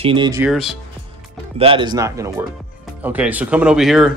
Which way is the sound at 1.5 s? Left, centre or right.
Centre.